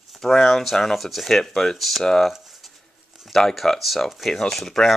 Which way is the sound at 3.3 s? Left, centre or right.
Centre.